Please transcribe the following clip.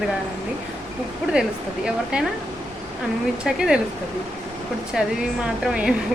కాదండి, ఇప్పుడు తెలుస్తుంది. ఎవరికైనా అనుభవించాకే తెలుస్తుంది. ఇప్పుడు చదివి మాత్రం ఏం.